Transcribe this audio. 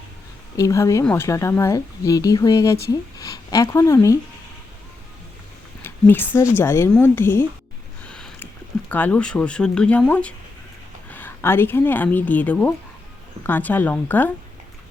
এইভাবে মশলাটা আমার রেডি হয়ে গেছে। এখন আমি মিক্সার জারের মধ্যে কালো সরষের 2 চামচ, আর এখানে আমি দিয়ে দেবো কাঁচা লঙ্কা।